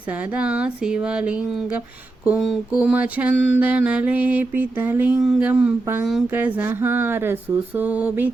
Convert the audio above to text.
సదాశివలింగం కుంకుమచందనలేపితలింగం పంకజహారసుశోభిత.